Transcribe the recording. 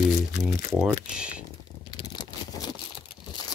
Nenhum corte.